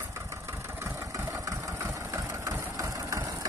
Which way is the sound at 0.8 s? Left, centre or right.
Right.